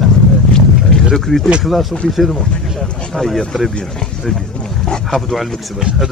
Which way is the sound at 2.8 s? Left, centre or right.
Left.